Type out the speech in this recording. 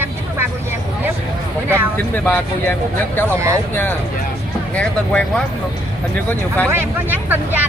193 Cô Giang quận Nhất. 193 Cô Giang quận Nhất, cháo lòng bà Út nha. Nghe cái tên quen quá, hình như có nhiều fan. Bữa em có nhắn tin cho anh.